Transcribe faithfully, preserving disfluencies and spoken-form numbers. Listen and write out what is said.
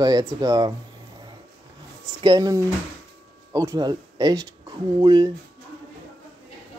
Jetzt sogar scannen. Auch total echt cool.